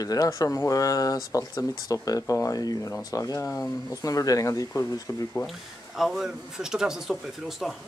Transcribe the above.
Sjøl om hun har spilt midtstopper på juniorlandslaget. Åssen er vurderinga di hvor du skal bruke henne? Ja, først og fremst en stopper for oss, da.